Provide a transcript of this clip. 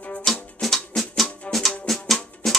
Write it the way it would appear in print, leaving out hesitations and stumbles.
(no speech)